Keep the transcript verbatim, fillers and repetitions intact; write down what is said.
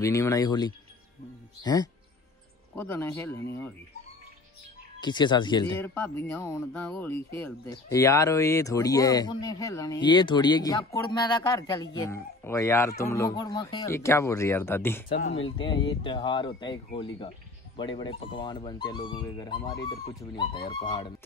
भी नहीं मनाई होली हैं? कुदने खेलनी होली? किसके साथ खेलते? देर भाभियां होन तां होली खेलदे। यार वो ये थोड़ी है, कुन्ने खेलनी? ये थोड़ी है कि या कुड़मे दा घर चलिए। वो यार तुम लोग ये क्या बोल रही है यार दादी। सब मिलते हैं, ये त्योहार होता है एक होली का, बड़े बड़े पकवान बनते हैं लोगों के घर। हमारे इधर कुछ भी नहीं होता यार पहाड़ में।